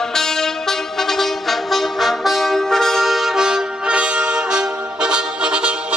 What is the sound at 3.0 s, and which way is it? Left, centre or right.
Music, centre.